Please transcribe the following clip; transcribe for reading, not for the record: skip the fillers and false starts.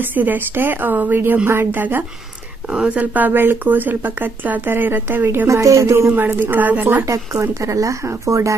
ಇದೆ ಅಷ್ಟೇ. ವಿಡಿಯೋ ಮಾಡಿದಾಗ ಸ್ವಲ್ಪ ಬೆಳಕು ಸ್ವಲ್ಪ ಕತ್ಲು ಆ ಥರ ಇರುತ್ತೆ. ವಿಡಿಯೋ ಮಾಡಿದಾಗ ಏನು ಮಾಡೋದಕ್ಕಾಗಲ್ಲ. ಫೋಟಕ್ಕು ಅಂತಾರಲ್ಲ, ಫೋರ್.